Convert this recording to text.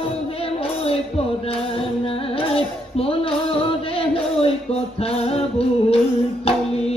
মই পৰা নাই মনৰে হৈ কথাবোৰ তুলি।